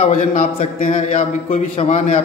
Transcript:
वजन नाप सकते हैं या कोई भी सामान है।